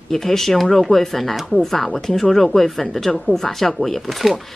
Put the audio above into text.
也可以使用肉桂粉来护发。我听说肉桂粉的这个护发效果也不错。